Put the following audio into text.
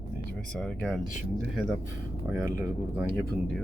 Vesaire geldi şimdi. Head up ayarları buradan yapın diyor.